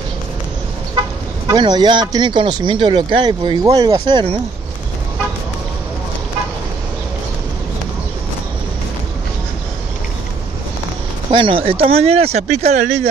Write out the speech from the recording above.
Bueno, ya tienen conocimiento de lo que hay, pues igual va a ser, ¿no? Bueno, de esta manera se aplica la ley de